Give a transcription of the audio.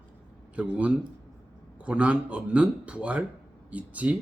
결국은 고난 없는 부활 있지.